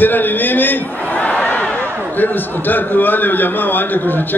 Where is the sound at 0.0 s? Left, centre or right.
Left.